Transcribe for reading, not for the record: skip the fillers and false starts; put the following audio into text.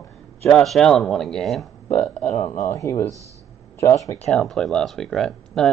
Josh Allen won a game, but I don't know. Josh McCown played last week, right?